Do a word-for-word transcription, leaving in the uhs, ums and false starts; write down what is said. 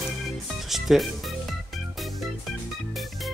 そして。